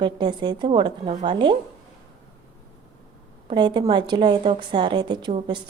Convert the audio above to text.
పెట్టేసి అయితే ఉడకనివ్వాలి. ఇప్పుడైతే మధ్యలో అయితే ఒకసారి అయితే చూపిస్తాను.